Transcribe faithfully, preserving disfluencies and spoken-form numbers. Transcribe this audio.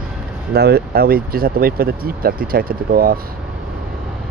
Now we, now we just have to wait for the defect detector to go off.